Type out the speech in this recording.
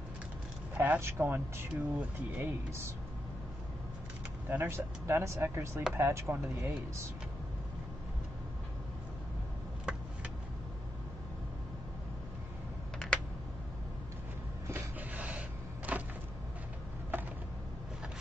Patch going to the A's. Dennis Eckersley patch going to the A's.